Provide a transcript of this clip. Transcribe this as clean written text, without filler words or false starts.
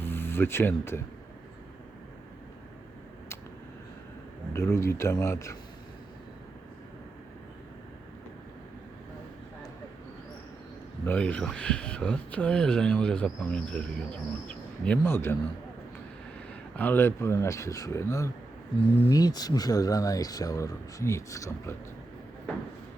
Wycięty. Drugi temat. No i co to jest, że nie mogę zapamiętać tego tematu? Nie mogę, no. Ale powiem, jak się czuję. No, nic mi się od rana nie chciało robić. Nic kompletnie.